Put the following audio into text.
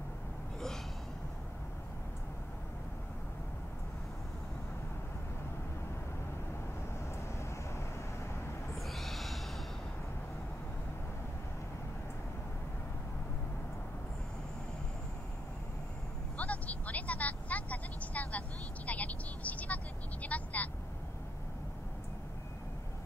もどき、俺様、さんかずみちさんは雰囲気が闇金牛島くんに似てますな。